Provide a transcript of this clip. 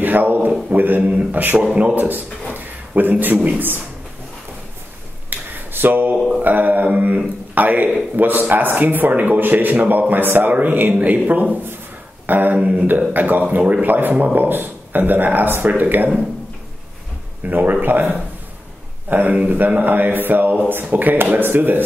Held within a short notice, within 2 weeks. So I was asking for a negotiation about my salary in April, and I got no reply from my boss. And then I asked for it again, no reply. And then I felt, okay, let's do this.